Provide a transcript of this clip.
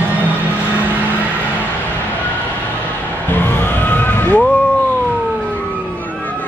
Whoa!